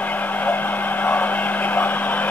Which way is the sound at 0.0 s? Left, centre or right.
Left.